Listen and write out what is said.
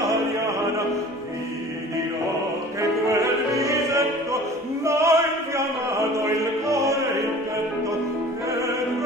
Italiana, vi dirò che quel visetto m'ha infiammato il cuore e il petto.